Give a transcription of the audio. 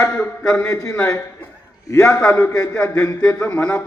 करण्याची नाही, या तालुक्याच्या जनतेचं मना.